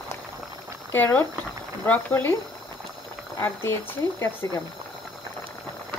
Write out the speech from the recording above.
Carrot, broccoli আর দিয়েছি capsicum.